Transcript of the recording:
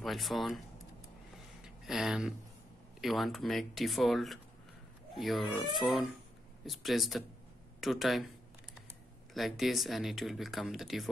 Mobile phone and you want to make default your phone, just press the two time like this and it will become the default.